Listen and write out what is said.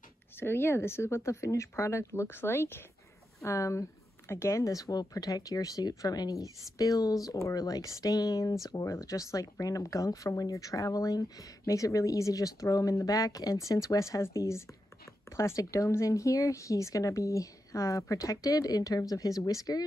So yeah, this is what the finished product looks like. Again, this will protect your suit from any spills or like stains or just like random gunk from when you're traveling. Makes it really easy to just throw them in the back. And since Wes has these plastic domes in here, he's gonna be protected in terms of his whiskers.